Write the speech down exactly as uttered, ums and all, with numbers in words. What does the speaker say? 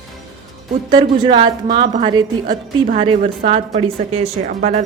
ઉત્તર ગુજરાતમાં ભારેથી અતિ ભારે વરસાદ પડી શકે છે. અંબાલાલ.